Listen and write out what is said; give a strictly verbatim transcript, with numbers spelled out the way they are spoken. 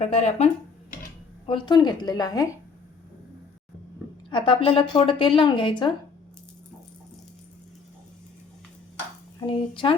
प्रकारे आपण उलथून घेतलेलं आहे. आता आपल्याला थोडं तेल लावून घ्यायचं आणि छान.